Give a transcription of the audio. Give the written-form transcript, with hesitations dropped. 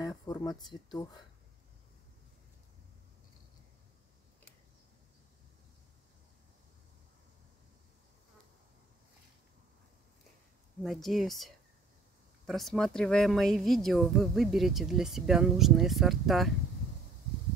Форма цветов. Надеюсь, просматривая мои видео, вы выберете для себя нужные сорта.